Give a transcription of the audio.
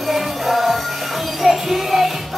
것 이제 그대.